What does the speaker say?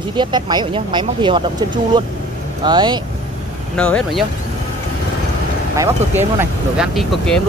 Chi tiết test máy rồi nhá, máy móc thì hoạt động chân chu luôn. Đấy, N hết rồi nhá. Máy móc cực kỳ êm luôn này, nổ ganti cực kỳ êm luôn.